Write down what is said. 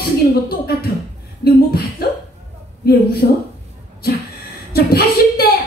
숙이는 거 똑같아. 너 뭐 봤어? 왜 웃어? 자, 80대.